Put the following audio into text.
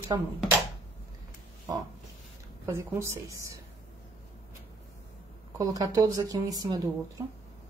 Fica muito. Ó, vou fazer com 6. Colocar todos aqui um em cima do outro.